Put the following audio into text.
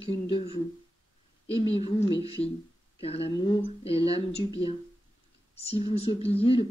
De vous. Aimez-vous, mes filles, car l'amour est l'âme du bien. Si vous oubliez le